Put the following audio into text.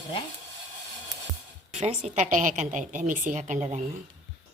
Friends, ಈ ತಟ್ಟೆಗೆ ಹಾಕಂತ ಇದ್ದೆ ಮಿಕ್ಸಿಗೆ ಹಾಕೊಂಡದನ್ನು.